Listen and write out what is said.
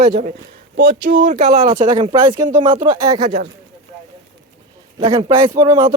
হয়ে যাবে। প্রচুর কালার আছে। দেখেন প্রাইস কিন্তু মাত্র 1000। দেখেন প্রাইস পড়বে মাত্র।